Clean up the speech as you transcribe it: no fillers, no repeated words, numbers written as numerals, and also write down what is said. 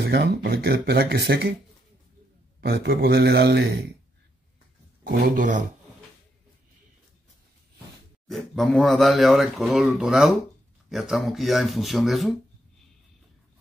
Secando, pero hay que esperar que seque para después poderle darle color dorado. Bien, vamos a darle ahora el color dorado. Ya estamos aquí ya en función de eso.